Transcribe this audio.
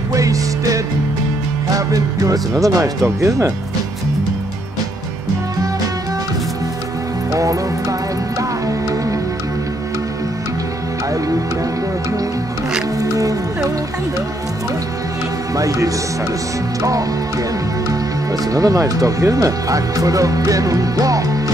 Wasted, having good. That's another nice dog, isn't it? All of my life, I remember her crying. Hello, hello. Oh, yes. My useless talking. That's another nice dog, isn't it? I could have been walking.